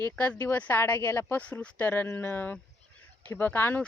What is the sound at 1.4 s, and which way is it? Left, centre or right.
Speech, centre.